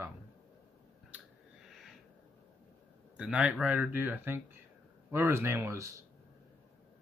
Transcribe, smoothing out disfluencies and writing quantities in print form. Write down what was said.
The Knight Rider dude, I think, whatever his name was.